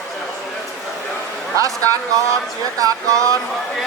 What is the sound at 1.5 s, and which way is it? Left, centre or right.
A man's voice, right.